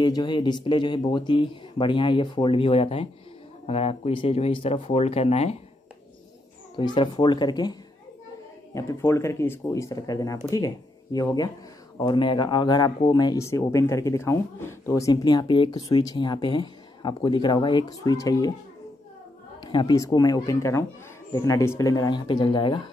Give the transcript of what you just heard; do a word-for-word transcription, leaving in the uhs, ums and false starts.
ये जो है डिस्प्ले जो है बहुत ही बढ़िया है, ये फोल्ड भी हो जाता है। अगर आपको इसे जो है इस तरह फोल्ड करना है तो इस तरह फोल्ड करके यहाँ पे फोल्ड करके इसको इस तरह कर देना आपको, ठीक है। ये हो गया। और मैं अगर, अगर आपको मैं इसे ओपन करके दिखाऊं तो सिंपली यहाँ पे एक स्विच है, यहाँ पे है, आपको दिख रहा होगा एक स्विच है ये। यहाँ पे इसको मैं ओपन कर रहा हूँ, देखना डिस्प्ले मेरा यहाँ पे जल जाएगा।